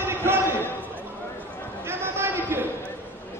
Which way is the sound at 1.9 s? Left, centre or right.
Right.